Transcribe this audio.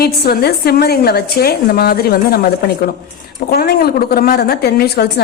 Minutes வந்து சிம்மரிங்கில் வச்சே இந்த மாதிரி வந்து நம்ம இது பண்ணிக்கணும். இப்போ குழந்தைங்களுக்கு கொடுக்குற மாதிரி இருந்தால் 10 மினிட்ஸ் கழிச்சு.